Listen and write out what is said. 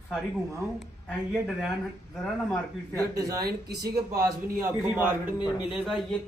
सारी घुमा हूँ, ये डिजाइन जरा ना मार्केट से ये डिजाइन किसी के पास भी नहीं आपको मार्केट में मिलेगा। ये।